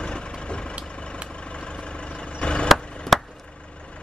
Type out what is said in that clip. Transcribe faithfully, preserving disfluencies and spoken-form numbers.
(no speech)